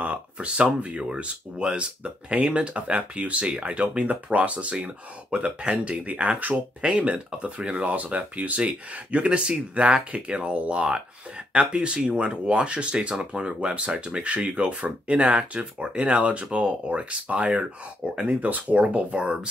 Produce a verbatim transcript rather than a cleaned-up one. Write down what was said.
Uh, for some viewers was the payment of F P U C. I don't mean the processing or the pending, the actual payment of the three hundred dollars of F P U C. You're gonna see that kick in a lot. F P U C, you want to watch your state's unemployment website to make sure you go from inactive or ineligible or expired or any of those horrible verbs.